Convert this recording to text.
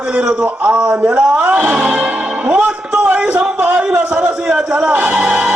ಇರೋದು ಆ ನೆಲ ಮತ್ತು ವೈಶಂಪಾಯನ ಸರಸಿಯ ಜಲ.